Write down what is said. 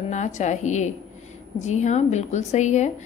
चाहिए। जी हाँ, बिल्कुल सही है।